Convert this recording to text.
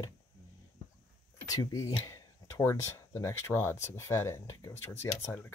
To be towards the next rod, so the fat end goes towards the outside of the